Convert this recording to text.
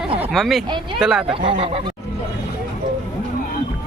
Mummy, चला आता.